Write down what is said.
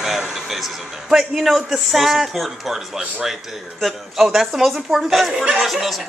Matter the faces in there. But you know, the sad most important part is like right there. Oh, that's the most important part? That's pretty much the most important.